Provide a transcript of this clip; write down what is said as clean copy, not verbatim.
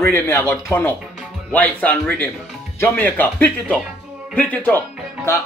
Rhythm, I got turn up. White Sand Rhythm. Jamaica, pick it up. Pick it up.